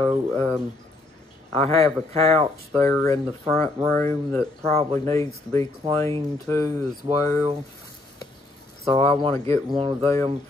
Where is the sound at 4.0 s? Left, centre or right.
Centre.